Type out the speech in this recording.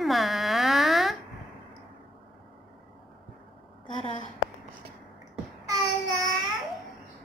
Ma. Tara.